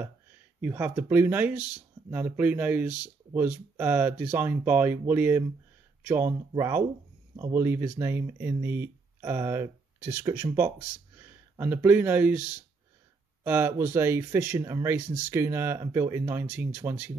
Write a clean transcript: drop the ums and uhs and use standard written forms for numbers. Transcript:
You have the Bluenose. Now the Bluenose was designed by William John Rowell. I will leave his name in the description box. And the Bluenose was a fishing and racing schooner and built in 1921.